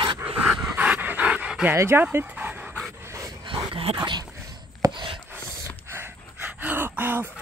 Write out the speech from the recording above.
Gotta drop it. Good, okay. Oh.